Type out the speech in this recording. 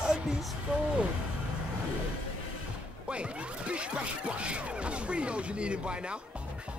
And he scored. Wait, bish bash bosh. That's three goals you needed by now.